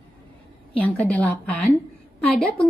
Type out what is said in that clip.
Yang kedelapan, pada